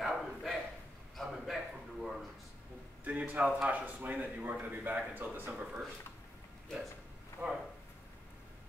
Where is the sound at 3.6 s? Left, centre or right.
Right.